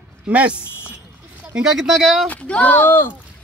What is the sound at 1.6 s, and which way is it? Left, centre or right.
Speech, centre.